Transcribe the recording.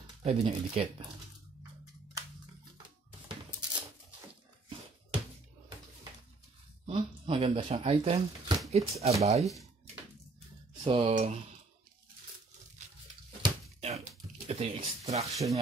Pwede nyo idikit. Maganda siyang item. It's a buy. So, yan. Ito yung extraction niya.